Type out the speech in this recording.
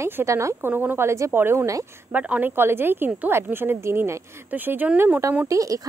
সেটা নয়, কোনো কোনো কলেজে পরেও নেয়, বাট অনেক কলেজেই কিন্তু অ্যাডমিশনের দিনই নেয়। তো সেই জন্যে মোটামুটি।